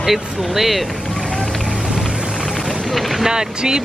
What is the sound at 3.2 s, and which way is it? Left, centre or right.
Speech, right.